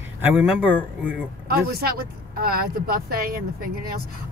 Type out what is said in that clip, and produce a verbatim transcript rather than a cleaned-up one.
I remember we were, this, Oh, was that with uh, the buffet and the fingernails?